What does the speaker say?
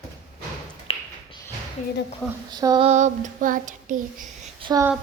এই যে দেখো, সব ধোয়া চাটি সব।